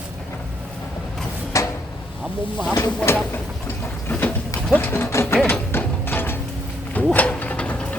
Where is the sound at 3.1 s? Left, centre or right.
Left.